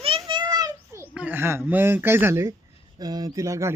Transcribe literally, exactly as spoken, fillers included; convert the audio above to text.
हां, मग काय झालंय, अं, तिला गाडी.